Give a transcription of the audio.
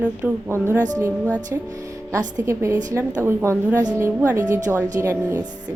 একটু গন্ধরাজ লেবু আছে, গাছ থেকে পেরেছিলাম, তো ওই গন্ধরাজ লেবু আর এই যে জলজিরা নিয়ে এসেছে।